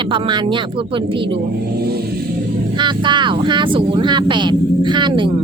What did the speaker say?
ประมาณเนี้ยเพื่อนๆพี่ดู59 50 58 51